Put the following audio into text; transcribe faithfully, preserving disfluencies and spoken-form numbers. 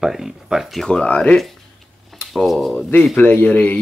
In particolare ho dei player.